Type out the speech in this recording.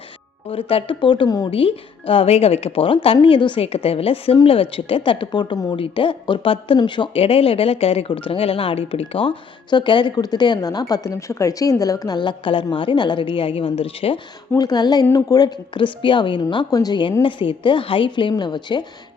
ஒரு தட்டு போட்டு மூடி வேக வைக்க போகிறோம். தண்ணி எதுவும் சேர்க்க தேவையில்லை. சிம்மில் வச்சுட்டு தட்டு போட்டு மூடிட்டு ஒரு 10 நிமிஷம் இடையில இடையில கிளறி கொடுத்துருங்க, இல்லைன்னா அடி பிடிக்கும். ஸோ கிளறி கொடுத்துட்டே இருந்தோன்னா 10 நிமிஷம் கழித்து இந்தளவுக்கு நல்லா கலர் மாறி நல்லா ரெடியாகி வந்துருச்சு. உங்களுக்கு நல்லா இன்னும் கூட கிறிஸ்பியாக வேணும்னா கொஞ்சம் எண்ணெய் சேர்த்து ஹை ஃப்ளேமில் வச்சு.